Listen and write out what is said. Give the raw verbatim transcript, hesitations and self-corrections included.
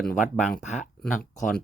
วัดบางพระนคร